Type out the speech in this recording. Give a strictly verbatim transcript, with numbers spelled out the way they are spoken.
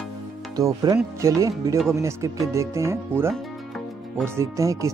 तो फ्रेंड चलिए वीडियो को बिना स्किप किए देखते हैं पूरा और सीखते हैं किस।